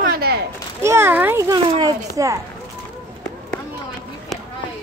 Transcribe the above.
Hide that? Yeah, how you gonna hide that? I mean, like, you can't hide.